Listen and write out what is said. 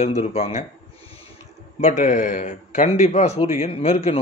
இருந்திருப்பாங்க. பட்டு கண்டிப்பாக சூரியன் மேற்கு